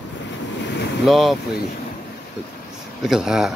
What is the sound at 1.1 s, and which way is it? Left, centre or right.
Speech, centre.